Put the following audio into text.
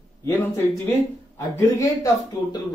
ಏನಂತ ಹೇಳ್ತೀವಿ? Aggregate of total.